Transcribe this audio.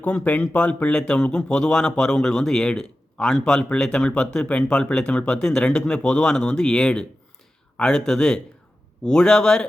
பெண்பால் பிள்ளைத்தமிழுக்கும் பொதுவான பருவங்கள் வந்து 7. ஆண்பால் பிள்ளைத்தமிழ் 10, பெண்பால் பிள்ளைத்தமிழ் 10. இந்த ரெண்டுக்குமே பொதுவானது வந்து 7. அடுத்தது உழவர்.